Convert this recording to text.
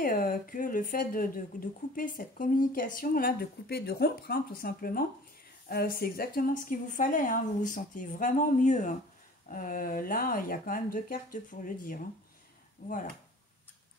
Que le fait de couper cette communication-là, de couper, de rompre, hein, tout simplement, c'est exactement ce qu'il vous fallait. Hein, vous vous sentez vraiment mieux. Hein. Là, il y a quand même deux cartes pour le dire. Hein. Voilà.